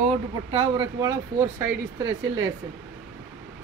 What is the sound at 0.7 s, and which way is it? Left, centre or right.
Speech, centre.